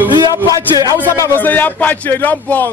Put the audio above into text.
Ya pace, Hausa man go say ya pace, don burst.